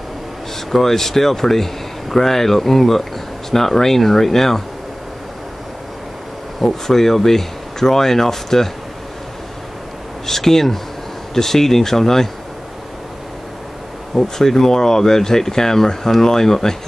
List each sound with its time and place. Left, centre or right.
0.7 s speech: centre
6.6 s speech: centre
10.2 s speech: centre
14.1 s speech: centre